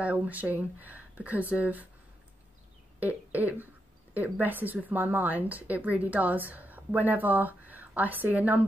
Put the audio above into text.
Machine because of it. It messes with my mind. It really does. Whenever I see a number.